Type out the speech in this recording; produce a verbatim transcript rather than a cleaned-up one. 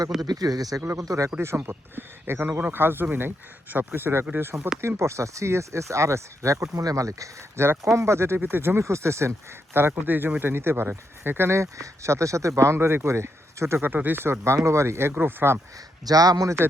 কিন্তু বিক্রি হয়ে গেছে। এগুলো কিন্তু রেকর্ডই সম্পদ, এখানে কোনো খাস জমি নাই, সব কিছু রেকর্ডের সম্পদ। তিন পর্সা সিএসএস আর এস রেকর্ড মূল্যে মালিক। যারা কম বাজেটের ভিতরে জমি খুঁজতেছেন, তারা কিন্তু এই জমিটা নিতে পারেন। এখানে সাথে সাথে বাউন্ডারি করে ছোটোখাটো রিসোর্ট, বাংলো বাড়ি, এগ্রো ফার্ম, যা মনে চায়।